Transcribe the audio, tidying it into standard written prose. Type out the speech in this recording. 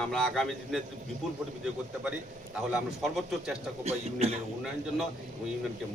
আমরা আগামী দিনে বিপুল ভোটে বিজয় করতে পারি, তাহলে আমরা সর্বোচ্চ চেষ্টা করবো ইউনিয়নের উন্নয়নের জন্য এবং ইউনিয়নকে।